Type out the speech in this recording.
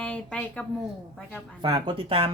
ไปกับหมู่ไปกับอัน ฝากกดติดตาม